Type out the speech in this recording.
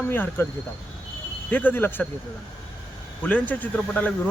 आम्ही हरकत घेत आहोत, हे कधी लक्षात घेतलं जाणार? फुलेंच्या चित्रपटाला विरोध.